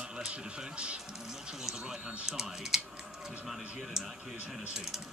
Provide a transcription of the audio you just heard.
Leicester defence, more towards the right-hand side. His man is Jedinak, here's Hennessy.